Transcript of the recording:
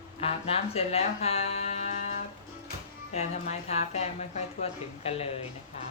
อาบน้ำเสร็จแล้วครับ แต่ทำไมทาแป้งไม่ค่อยทั่วถึงกันเลยนะคะ